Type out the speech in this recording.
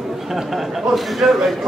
Oh, you did it right.